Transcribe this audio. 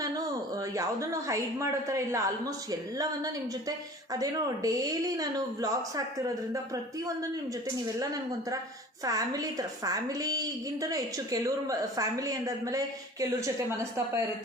ನಾನು ಯಾವುದನ್ನು ಹೈಡ್ ಮಾಡೋ ಥರ ಇಲ್ಲ. ಆಲ್ಮೋಸ್ಟ್ ಎಲ್ಲವನ್ನ ನಿಮ್ಮ ಜೊತೆ ಅದೇನೋ ಡೈಲಿ ನಾನು ವ್ಲಾಗ್ಸ್ ಹಾಕ್ತಿರೋದ್ರಿಂದ ಪ್ರತಿಯೊಂದು ನಿಮ್ಮ ಜೊತೆ, ನೀವೆಲ್ಲ ನನಗೊಂಥರ ಫ್ಯಾಮಿಲಿ ಥರ, ಫ್ಯಾಮಿಲಿಗಿಂತಲೂ ಹೆಚ್ಚು. ಕೆಲವ್ರು ಫ್ಯಾಮಿಲಿ ಅಂದಾದ್ಮೇಲೆ ಕೆಲವ್ರ ಜೊತೆ ಮನಸ್ತಾಪ ಇರುತ್ತೆ.